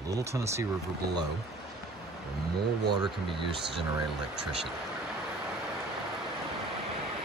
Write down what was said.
Little Tennessee River below, where more water can be used to generate electricity.